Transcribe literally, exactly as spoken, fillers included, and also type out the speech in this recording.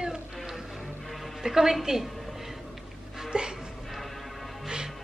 Takový ty.